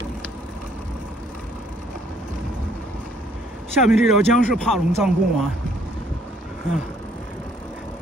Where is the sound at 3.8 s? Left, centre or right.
Centre.